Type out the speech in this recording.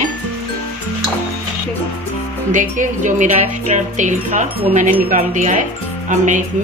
देखिए जो मेरा एक्स्ट्रा तेल था वो मैंने निकाल दिया है। अब मैं इसमें